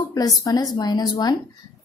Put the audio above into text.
plus 1 is minus 1.